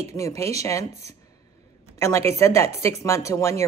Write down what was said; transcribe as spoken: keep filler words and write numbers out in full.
New patients. And like I said, that six month to one year